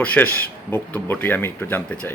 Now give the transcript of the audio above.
শেষ বক্তব্যটি আমি একটু জানতে চাই।